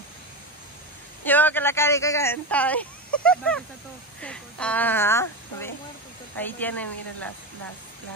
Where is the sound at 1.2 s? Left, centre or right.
Centre.